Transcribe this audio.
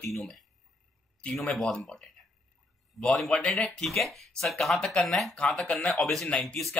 तीनों में बहुत इंपॉर्टेंट है, बहुत इंपॉर्टेंट है, ठीक है सर। कहां तक करना है, कहां तक करना है? ऑब्वियसली 90s के।